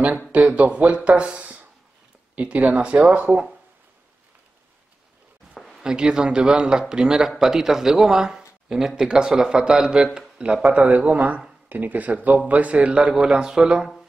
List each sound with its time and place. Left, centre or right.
0.3 s speech: right
5.8 s a man's voice: centre